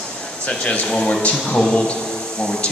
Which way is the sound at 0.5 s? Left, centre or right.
Centre.